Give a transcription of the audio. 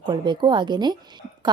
ಕೊಳ್ಬೇಕು. ಹಾಗೆಯೇ.